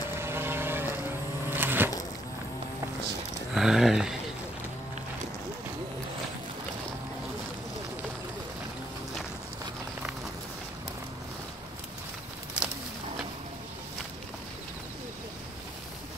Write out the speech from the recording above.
아이.